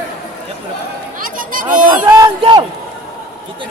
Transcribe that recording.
Go!